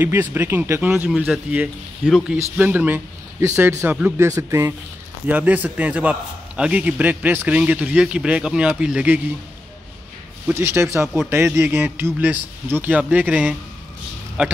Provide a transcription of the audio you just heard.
ABS braking technology मिल जाती है hero की स्प्लेंडर में। इस साइड से आप लुक देख सकते हैं, या आप देख सकते हैं जब आप आगे की ब्रेक प्रेस करेंगे तो रियर की ब्रेक अपने आप ही लगेगी। कुछ इस टाइप से आपको टायर दिए गए हैं ट्यूबलेस, जो कि आप देख रहे हैं।